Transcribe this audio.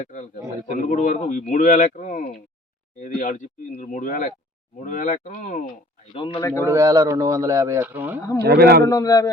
ఎకరాలు కదా. కొండగూడు వరకు ఈ 3000 ఎకరం ఏది వాళ్ళు చెప్పి ఇందులో 3000 ఎకరం, 3000 ఎకరం, 500 ఎకరం. 3250 ఎకరం. 3250.